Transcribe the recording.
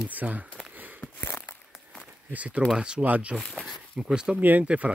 E si trova a suo agio in questo ambiente, farà.